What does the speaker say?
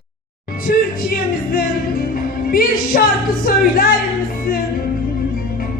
Türkiye'mizin bir şarkı söyler misin?